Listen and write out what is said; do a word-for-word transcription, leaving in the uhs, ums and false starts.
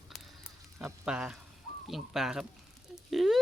ครับปลาปิ้งปลาครับ